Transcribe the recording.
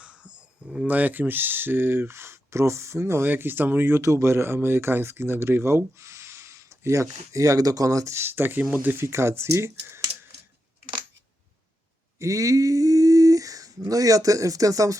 Na jakimś no, jakiś tam youtuber amerykański nagrywał, jak dokonać takiej modyfikacji. I no ja w ten sam